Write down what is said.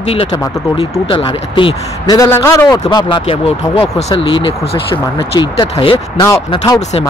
ဂိတ်လက်ထက်မှာတော်တော်လေးတိုးတက်လာတဲ့အသင်း။နယ်သာလန်ကတော့ကမ္ဘာဖလားပြိုင်ပွဲကို1984နဲ့88မှာနှစ်ကြိမ်တက်ထားရဲ့။နောက်2010မှာ